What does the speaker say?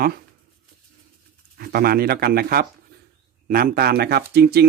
ประมาณนี้แล้วกันนะครับ น้ำตาลนะครับ จริง